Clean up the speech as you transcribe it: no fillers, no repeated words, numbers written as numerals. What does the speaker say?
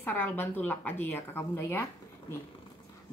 Sarel bantu lap aja ya kakak bunda ya. Nih.